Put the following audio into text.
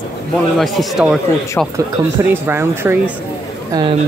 One of the most historical chocolate companies, Rowntree's.